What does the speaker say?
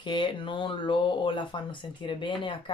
che non lo o la fanno sentire bene a